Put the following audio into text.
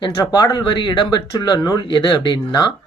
என்ற பாடல் வரி இடம்பெற்றுள்ள நூல் எது அப்படின்னா?